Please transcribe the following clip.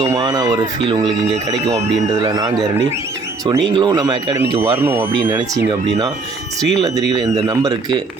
ஒரு ஃபீல் உங்களுக்கு இங்கே கிடைக்கும் அப்படின்றதுல நான் கேரண்டி. ஸோ நீங்களும் நம்ம அகாடமிக்கு வரணும் அப்படின்னு நினச்சிங்க அப்படின்னா ஸ்க்ரீனில் தெரிகிற இந்த நம்பருக்கு.